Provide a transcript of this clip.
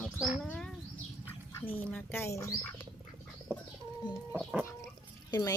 คนนะ นี่มาใกล้นะ เห็นไหม